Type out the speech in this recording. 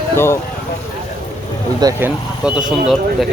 তো দেখেন কত সুন্দর, দেখেন।